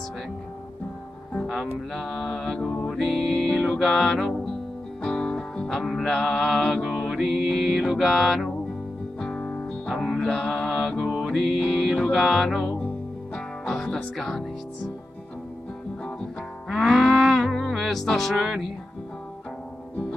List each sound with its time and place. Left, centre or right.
1.5 s music: centre
9.2 s music: centre
9.8 s music: centre
11.0 s music: centre
16.6 s music: centre